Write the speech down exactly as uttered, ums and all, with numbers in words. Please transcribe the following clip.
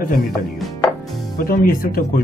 Это медальон. Потом есть вот такой.